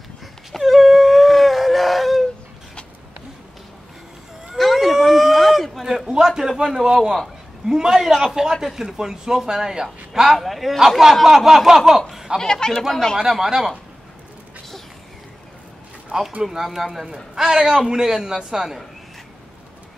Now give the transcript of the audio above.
An ka téléphone dun, an ka téléphone. U ka téléphone de b'aw wa? Mun b'a yira k'a fɔ k'a tɛ téléphone son fana ye yan? Ha? A bɔ, a bɔ, a bɔ, a bɔ, a bɔ. A bɔ, téléphone d'a ma, a d'a ma, a d'a ma. Aw tulo minɛ, a minɛ, a minɛ, a minɛ. An yɛrɛ kan ka mun de kɛ nin na sisan dɛ?